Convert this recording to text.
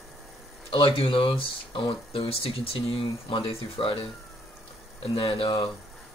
I like doing those. I want those to continue Monday through Friday. And then,